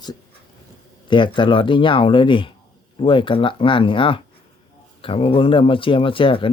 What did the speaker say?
แตกตลอดนี่ยาวเลยดิ รวยกันละงานนี่ เอ้า เข้ามาเบิ่งเด้อ มาเชียร์มาแชร์กัน